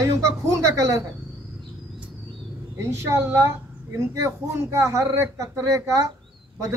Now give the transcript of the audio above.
का खून का कलर है। इंशाअल्लाह इनके खून का हर एक कतरे का बदला।